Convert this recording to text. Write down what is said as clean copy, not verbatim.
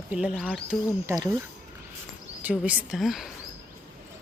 పిల్లలు ఆడుతూ ఉంటారు, చూపిస్తా.